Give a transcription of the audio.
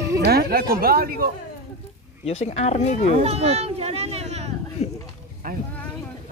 Hah? Lah kembali kok. Ya sing areng iku yo. Ayo.